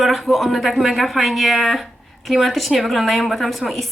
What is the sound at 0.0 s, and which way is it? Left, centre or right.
A woman's voice, centre.